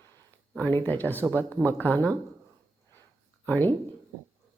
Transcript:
आणि त्याच्यासोबत मखाना आणि.